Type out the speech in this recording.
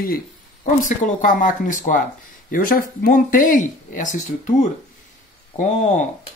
Como você colocou a máquina no esquadro? Eu já montei essa estrutura com...